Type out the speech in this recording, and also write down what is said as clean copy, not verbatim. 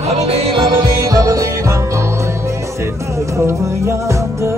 Bubbly, bubbly, bubbly, bubbly. Said, look over yonder.